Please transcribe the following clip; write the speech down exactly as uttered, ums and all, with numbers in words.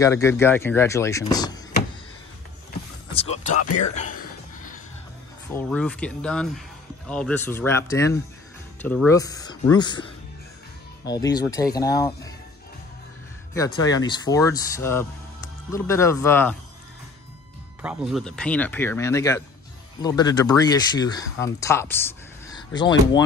Got a good guy. Congratulations. Let's go up top here. Full roof getting done. All this was wrapped in to the roof. Roof. All these were taken out. I gotta tell you, on these Fords, uh, a little bit of uh, problems with the paint up here, man. They got a little bit of debris issue on tops. There's only one.